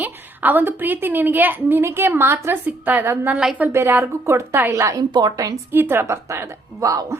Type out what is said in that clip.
ಆ ಒಂದು ಪ್ರೀತಿ ನಿನಗೆ ನಿನಗೆ ಮಾತ್ರ ಸಿಗ್ತಾ ಇದೆ. ಅದು ನನ್ನ ಲೈಫಲ್ಲಿ ಬೇರೆ ಯಾರಿಗೂ ಕೊಡ್ತಾ ಇಲ್ಲ ಇಂಪಾರ್ಟೆನ್ಸ್, ಈ ತರ ಬರ್ತಾ ಇದೆ. ವಾವ್.